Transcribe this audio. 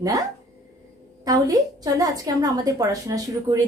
না? তাহলে চলো আজকে আমরা আমাদের পড়াশোনা শুরু করে।